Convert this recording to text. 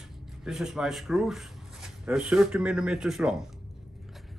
This is my screws. They're 30 millimeters long.